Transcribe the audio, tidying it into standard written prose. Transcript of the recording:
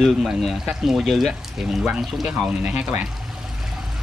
Lươn mà khách mua dư á thì mình quăng xuống cái hồ này nè ha các bạn.